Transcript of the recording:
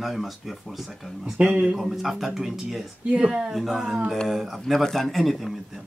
Now you must do a full circle. You must come back home. It's after 20 years. You know, and I've never done anything with them.